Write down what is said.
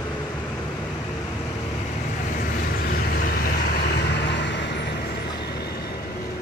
(no speech)